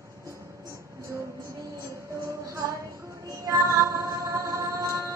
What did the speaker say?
जो मिले तो हर गुड़िया।